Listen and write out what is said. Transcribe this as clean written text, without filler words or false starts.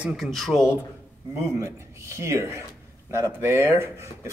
And controlled movement here, not up there. If